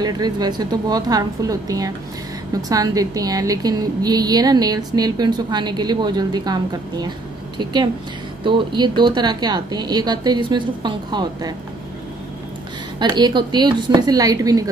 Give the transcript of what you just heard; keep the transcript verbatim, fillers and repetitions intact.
Raise वैसे तो बहुत हार्मफुल होती हैं, नुकसान देती हैं, लेकिन ये ये ना nails nail paint सुखाने के लिए बहुत जल्दी काम करती हैं, ठीक है। तो ये दो तरह के आते हैं, एक आते हैं जिसमें सिर्फ पंखा होता है और एक होती है जिसमें से लाइट भी निकलती।